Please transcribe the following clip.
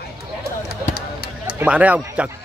Các bạn thấy không? Chật.